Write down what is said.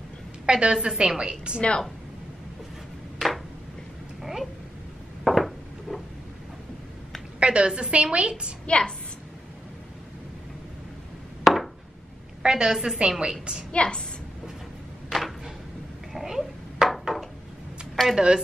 Are those the same weight? No. Okay. Are those the same weight? Yes. Are those the same weight? Yes. Okay. Are those